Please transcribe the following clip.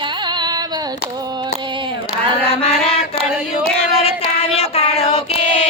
આવજો રે. વાલા મારા કળયુગે વર્તાવ્યો કાળો.